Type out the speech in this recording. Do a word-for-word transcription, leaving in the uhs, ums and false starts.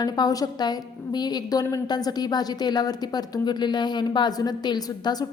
आणि पाहू शकताय, मी एक दोन मिनिटांसाठी ही भाजी तेलावरती परतून घेतलेली आहे आणि बाजूनं तेलसुद्धा सुट.